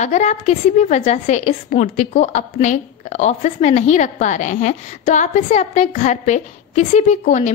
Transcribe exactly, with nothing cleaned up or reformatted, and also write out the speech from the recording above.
अगर आप किसी भी वजह से इस मूर्ति को अपने ऑफिस में नहीं रख पा रहे हैं तो आप इसे अपने घर पे किसी भी कोने।